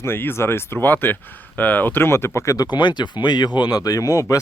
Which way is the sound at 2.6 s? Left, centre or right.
Left.